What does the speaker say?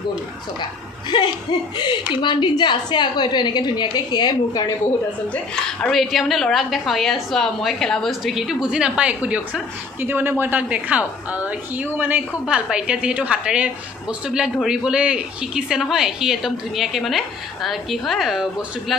গ'ল চকা। ইমান দিন যে আছে আকৌ এইটো এনেকৈ ধুনীয়াকৈ, সেয়াই মোৰ কাৰণে বহুত আচলতে। আৰু এতিয়া মানে ল'ৰাক দেখাওঁ, এয়া চোৱা মই খেলা বস্তু। সিটো বুজি নাপায় একো দিয়কচোন, কিন্তু মানে মই তাক দেখাওঁ, সিও মানে খুব ভাল পায়। এতিয়া যিহেতু হাতেৰে বস্তুবিলাক ধৰিবলৈ শিকিছে নহয়, সি একদম ধুনীয়াকৈ মানে কি হয় বস্তুবিলাক।